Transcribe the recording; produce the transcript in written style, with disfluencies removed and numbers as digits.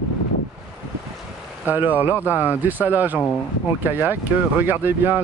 Alors, lors d'un dessalage en kayak, regardez bien